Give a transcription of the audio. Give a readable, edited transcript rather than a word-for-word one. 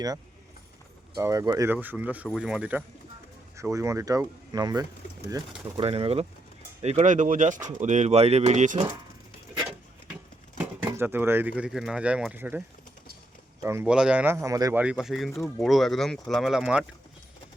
না, তাও একবার এই দেখো সুন্দর সবুজ মাদিটা, সবুজ মাদিটাও নামবে। এই যে সব কটাই নেমে গেলো। এই কটাই দেবো জাস্ট, ওদের বাইরে বেরিয়েছে যাতে ওরা এদিকে ওদিকে না যায় মাঠে সাঠে, কারণ বলা যায় না। আমাদের বাড়ির পাশে কিন্তু বড় একদম খোলামেলা মাঠ।